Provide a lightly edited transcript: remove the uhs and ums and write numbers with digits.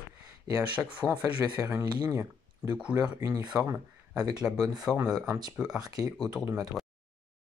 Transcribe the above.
Et à chaque fois, en fait, je vais faire une ligne de couleur uniforme avec la bonne forme un petit peu arquée autour de ma toile.